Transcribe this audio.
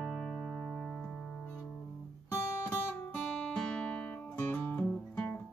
(no speech)